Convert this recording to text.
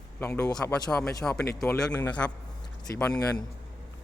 ลองดูครับว่าชอบไม่ชอบเป็นอีกตัวเลือกหนึ่งนะครับ สีบรอนซ์เงิน